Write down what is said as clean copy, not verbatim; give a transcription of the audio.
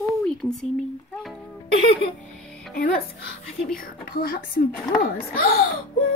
Oh, you can see me. And I think we could pull out some drawers.